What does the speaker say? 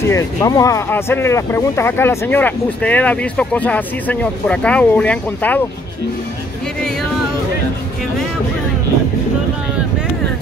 Así es. Vamos a hacerle las preguntas acá a la señora. ¿Usted ha visto cosas así, señor, por acá o le han contado? Mire, yo que veo, pues, solo veo.